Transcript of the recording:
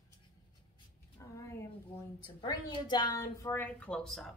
I am going to bring you down for a close-up.